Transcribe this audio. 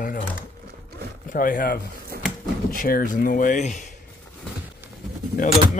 I don't know. I probably have chairs in the way. Now the